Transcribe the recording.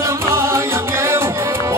Mai am eu.